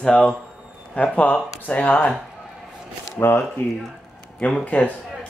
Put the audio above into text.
Hell. Hi, Pup. Say hi. Lucky. Give him a kiss.